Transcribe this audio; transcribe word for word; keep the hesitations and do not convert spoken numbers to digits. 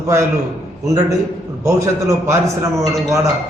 రూపాయలు ఉండండి. భవిష్యత్తులో పారిశ్రామిక వాడ.